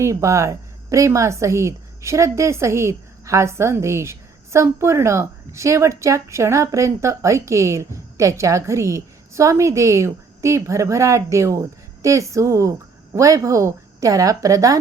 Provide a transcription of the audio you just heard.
बाळ प्रेमासहित, श्रद्धेसहित हा संदेश संपूर्ण शेवटच्या क्षणापर्यंत ऐकेल, त्याच्या घरी स्वामी देव ती भरभराट देऊन ते सुख वैभव त्याला प्रदान.